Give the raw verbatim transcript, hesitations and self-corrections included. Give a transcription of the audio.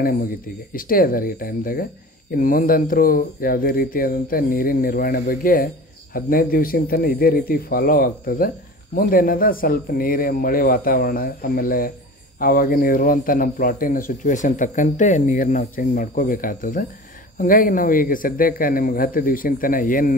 ಮುಗೀತೀಗ ಇಷ್ಟೇ ಅದ ರೀ ಈ ಟೈಮ್ದಾಗ. ಇನ್ನು ಮುಂದಂತರೂ ಯಾವುದೇ ರೀತಿಯಾದಂಥ ನೀರಿನ ನಿರ್ವಹಣೆ ಬಗ್ಗೆ ಹದಿನೈದು ದಿವ್ಸಿನ ತನಕ ಇದೇ ರೀತಿ ಫಾಲೋ ಆಗ್ತದೆ. ಮುಂದೆ ಏನದ ಸ್ವಲ್ಪ ನೀರೇ ಮಳೆ ವಾತಾವರಣ, ಆಮೇಲೆ ಆವಾಗಿನ ಇರುವಂಥ ನಮ್ಮ ಪ್ಲಾಟಿನ ಸಿಚುವೇಶನ್ ತಕ್ಕಂತೆ ನೀರು ನಾವು ಚೇಂಜ್ ಮಾಡ್ಕೋಬೇಕಾಗ್ತದೆ. ಹಾಗಾಗಿ ನಾವು ಈಗ ಸದ್ಯಕ್ಕೆ ನಿಮ್ಗೆ ಹತ್ತು ದಿವ್ಸಿನ ತನಕ ಏನು.